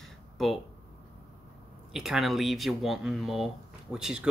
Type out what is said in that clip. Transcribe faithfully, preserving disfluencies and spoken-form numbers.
But it kind of leaves you wanting more, which is good.